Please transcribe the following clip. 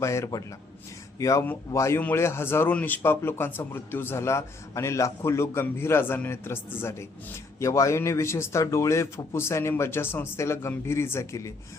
बाहेर पडला. या वायूमुळे हजारो निष्पाप लोकांचा मृत्यू झाला आणि लाखो लोक गंभीर आजाराने त्रस्त झाले. या वायूने विशेषतः डोळे, फुफ्फुसे आणि मज्जासंस्थेला गंभीर इजा केली.